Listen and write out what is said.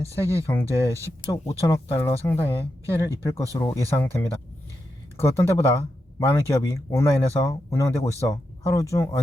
세계 경제에 10조 5천억 달러 상당의 피해를 입힐 것으로 예상됩니다. 그 어떤 때보다 많은 기업이 온라인에서 운영되고 있어 하루 중.